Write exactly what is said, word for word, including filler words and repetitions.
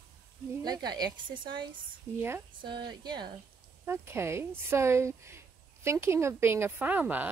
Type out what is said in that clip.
Yeah. Like an exercise. Yeah. So yeah. Okay. So thinking of being a farmer.